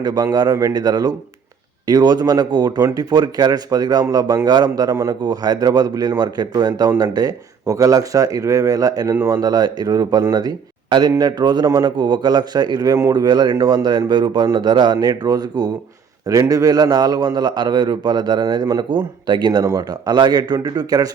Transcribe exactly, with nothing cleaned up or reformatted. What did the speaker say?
బంగారం వెండి ధరలు ఈరోజు మనకు twenty four carats పది గ్రాముల బంగారం ధర మనకు హైదరాబాద్ బులియన్ మార్కెట్లో ఎంత ఉందంటే ఒక లక్ష ఇరవై వేల ఎనిమిది వందల ఇరవై రూపాయలు ఉన్నది. అది నిన్నటి రోజున మనకు ఒక లక్ష ఇరవై మూడు వేల రెండు వందల ఎనభై రూపాయల ధర నేటి రోజుకు రెండు వేల నాలుగు వందల అరవై రూపాయల ధర అనేది మనకు తగ్గిందనమాట. అలాగే twenty two carats.